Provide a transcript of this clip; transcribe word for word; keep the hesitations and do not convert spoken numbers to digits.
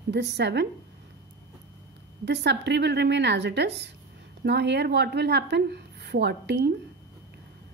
This seven, this subtree will remain as it is. Now here what will happen? fourteen.